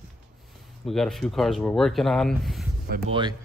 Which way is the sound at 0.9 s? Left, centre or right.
Centre.